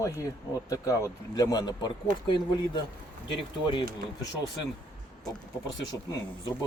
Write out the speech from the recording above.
Ноги. От така от для мене парковка інваліда в директорії. Прийшов син, попросив, щоб, ну, зробив.